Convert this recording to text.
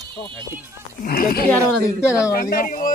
கிட்ட யாரும் வராதீங்க, கிட்ட யாரும் வராதீங்க.